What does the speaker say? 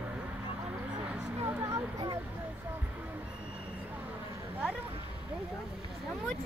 Snel de auto uitblussen als die in de file staat. Waarom? Dan moet